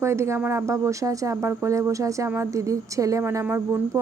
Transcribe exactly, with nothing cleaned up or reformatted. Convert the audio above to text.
এদিকে আমার আব্বা বসে আছে, আব্বার কোলে বসে আছে আমার দিদির ছেলে মানে আমার বোনপো।